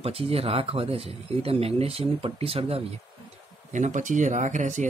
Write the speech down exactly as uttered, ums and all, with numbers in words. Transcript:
પછી જે રાખ વધે છે, એ રીતે મેગ્નેશિયમની પટ્ટી સળગાવીએ, એના પછી જે રાખ રહેશે.